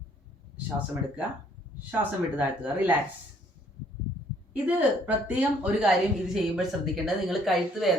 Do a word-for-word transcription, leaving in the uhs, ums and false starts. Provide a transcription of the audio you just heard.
ശ്വാസം എടുക്കുക, ശ്വാസം വിട്ട് താഴ്ത്തുക, റിലാക്സ്. ഇത് പ്രത്യേകം ഒരു കാര്യം ഇത് ചെയ്യുമ്പോൾ ശ്രദ്ധിക്കേണ്ടത്, നിങ്ങൾ കഴുത്ത് വേദന.